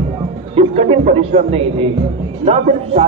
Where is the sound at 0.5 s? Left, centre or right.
Right.